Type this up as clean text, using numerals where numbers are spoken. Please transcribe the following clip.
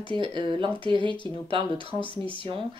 L'enterré qui nous parle de transmission.